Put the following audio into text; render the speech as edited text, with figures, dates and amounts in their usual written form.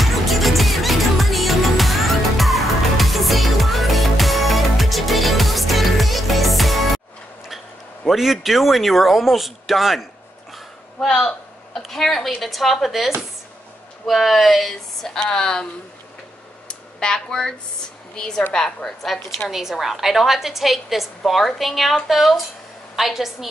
What are you doing? You were almost done. Well, apparently the top of this was backwards. These are backwards. I have to turn these around. I don't have to take this bar thing out though. I just need